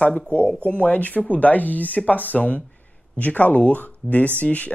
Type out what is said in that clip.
Sabe como é a dificuldade de dissipação de calor desses